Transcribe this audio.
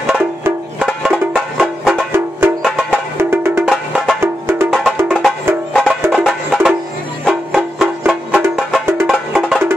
(no speech)